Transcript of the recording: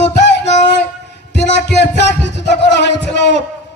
তাই নয়, তেনাকে চাকরিচ্যুত করা হয়েছিল।